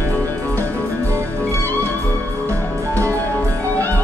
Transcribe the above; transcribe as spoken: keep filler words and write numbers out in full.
(no speech)